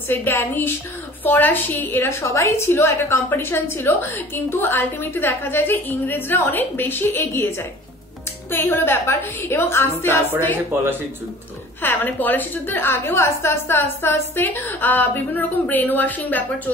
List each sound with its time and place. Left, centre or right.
0.1 s a woman's voice: left
2.2 s a woman's voice: left
11.8 s a woman's voice: left